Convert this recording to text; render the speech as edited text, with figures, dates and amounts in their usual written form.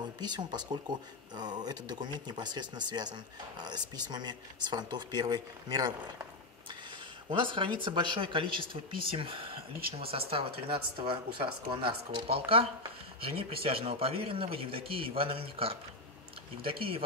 Письмам, поскольку этот документ непосредственно связан с письмами с фронтов Первой мировой. У нас хранится большое количество писем личного состава 13-го гусарского Нарвского полка жене присяжного поверенного Евдокии Ивановне Карп. Евдокия